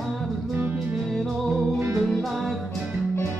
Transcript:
I was looking at all the life.